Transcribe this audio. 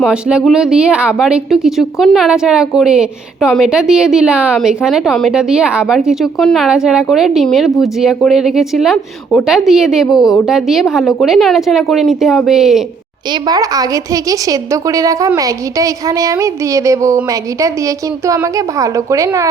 মশলাগুলো দিয়ে আবার একটু কিছুক্ষণ নাড়াচাড়া করে টমেটো দিয়ে দিলাম। এখানে টমেটো দিয়ে আবার কিছুক্ষণ নাড়াচাড়া করে ডিমের ভুজিয়া করে রেখেছিলাম, ওটা দিয়ে দেবো। ওটা দিয়ে ভালো করে নাড়াচাড়া করে নিতে হবে। এবার আগে থেকে সেদ্ধ করে রাখা ম্যাগিটা এখানে আমি দিয়ে দেবো। ম্যাগিটা দিয়ে কিন্তু আমাকে ভালো করে নাড়া।